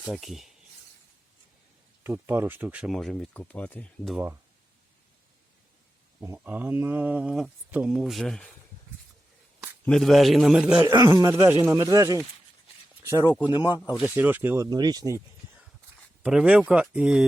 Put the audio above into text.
Такі. Тут пару штук ще можемо відкопати. Два. О, а на тому вже медвежий на медвежий, медвежий на медвежий. Ще року нема, а вже сережки однорічний. Прививка і.